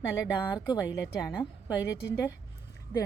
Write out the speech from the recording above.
നല്ല ഡാർക്ക് വയലറ്റാണ്. വയലറ്റിന്റെ ഇത്.